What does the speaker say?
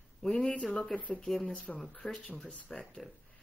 We need to look at forgiveness from a Christian perspective.